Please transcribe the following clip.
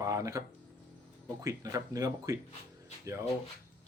ปลานะครับ มะขวิดนะครับ เนื้อมะขวิด เดี๋ยว